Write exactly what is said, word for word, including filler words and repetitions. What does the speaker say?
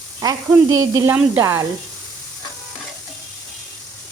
এখন দিয়ে দিলাম ডাল।